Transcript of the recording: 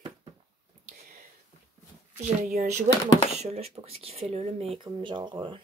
Il y a un jouet de mon chat, là, je sais pas ce qu'il fait là, mais comme genre.